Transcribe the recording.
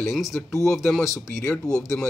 The two of them are superior, two of them are